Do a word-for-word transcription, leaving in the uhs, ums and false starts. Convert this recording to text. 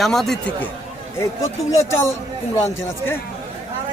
আমাদের থেকে এই কতগুলো চাল কুমড়ো আনছেন আজকে?